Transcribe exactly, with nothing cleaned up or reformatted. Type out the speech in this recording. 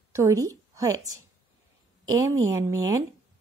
তৈরি হয়েছে। M N man.